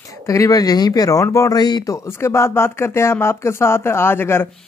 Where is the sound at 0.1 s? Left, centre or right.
Left.